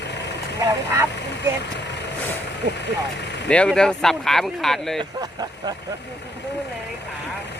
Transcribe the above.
อย่าไปทับมันเจ็บ เดี๋ยวจะสับขามึงขาดเลย นู่นเลยขา